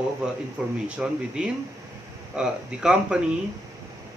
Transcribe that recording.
Of information within the company.